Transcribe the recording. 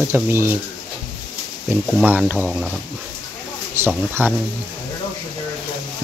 ก็จะมี เป็นกุมารทองนะครับ 2,000